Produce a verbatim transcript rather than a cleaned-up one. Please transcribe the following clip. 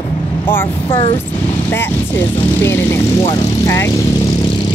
Our first baptism being in that water, okay?